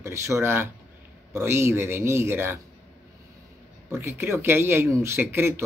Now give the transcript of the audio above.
Opresora prohíbe, denigra, porque creo que ahí hay un secreto.